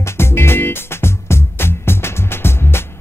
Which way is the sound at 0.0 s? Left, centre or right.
Left.